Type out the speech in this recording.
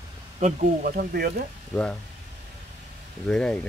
Cần cù và thăng tiến đấy. Vâng. Dưới này.